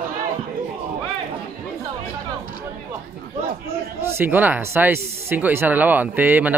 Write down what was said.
5 na, size 5 isa dalawa ante.